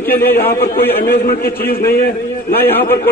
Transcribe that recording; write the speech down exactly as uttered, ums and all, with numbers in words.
के लिए यहाँ पर कोई अम्यूजमेंट की चीज नहीं है, ना यहाँ पर।